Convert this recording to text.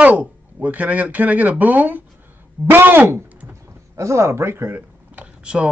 Well, can I get a boom? Boom! That's a lot of break credit. So.